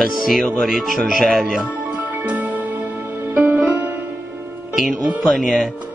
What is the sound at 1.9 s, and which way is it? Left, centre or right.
Music, centre.